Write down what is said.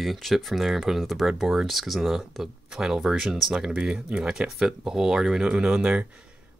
Chip from there and put it into the breadboard, just because in the final version it's not going to be, you know, I can't fit the whole Arduino Uno in there.